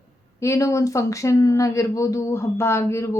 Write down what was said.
ಏನೋ ಒಂದು ಫಂಕ್ಷನ್ ಆಗಿರ್ಬೋದು, ಹಬ್ಬ ಆಗಿರ್ಬೋದು.